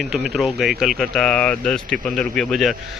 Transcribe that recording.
તો મિત્રો, ગઈકાલ કરતાં 10થી 15 રૂપિયા બજાર.